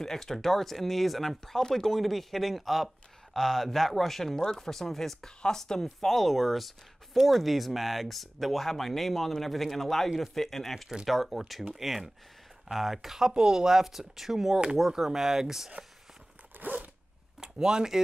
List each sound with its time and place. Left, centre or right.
0.0 s speech: centre
2.0 s speech: centre
13.3 s speech: centre
16.6 s zipper: right
17.4 s speech: centre